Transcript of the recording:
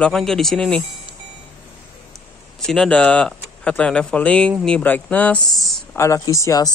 Belakang juga di sini nih. Sini ada headlight leveling, nih brightness, ada Kisia.